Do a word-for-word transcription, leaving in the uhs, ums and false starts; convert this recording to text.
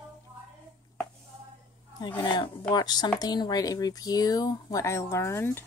I'm gonna watch something, write a review, what I learned.